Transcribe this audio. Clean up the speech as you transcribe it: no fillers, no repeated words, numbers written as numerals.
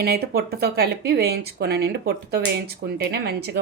నేనైతే పొట్టుతో కలిపి వేయించుకున్నానండి. పొట్టుతో వేయించుకుంటేనే మంచిగా.